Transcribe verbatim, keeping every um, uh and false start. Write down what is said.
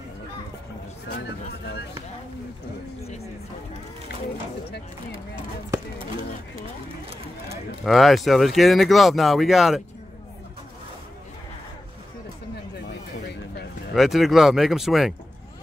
All right, so let's get in the glove now. We got it. Right to the glove. Make him swing.